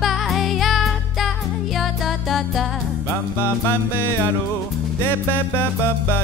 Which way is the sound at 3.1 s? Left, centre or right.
Left.